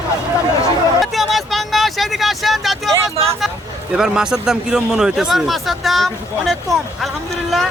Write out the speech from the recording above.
জাতীয় মাছ পাঙ্গাস, সেদিকে আসেন, জাতীয় মাছ পাঙ্গাস। এবার মাছের দাম কিরম মনে হইতেছে? এবার মাছের দাম অনেক কম আলহামদুলিল্লাহ।